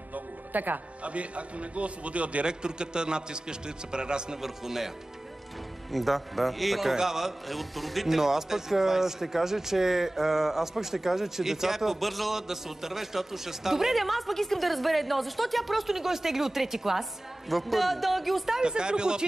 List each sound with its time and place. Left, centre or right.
0.1 s music: right
1.0 s a man's voice: right
2.4 s a man's voice: right
4.4 s a man's voice: centre
7.4 s a man's voice: centre
18.6 s a man's voice: right